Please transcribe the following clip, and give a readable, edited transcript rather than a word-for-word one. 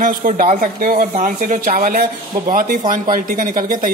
है उसको डाल सकते हो और धान से जो चावल है वो बहुत ही फाइन क्वालिटी का निकल के तैयार।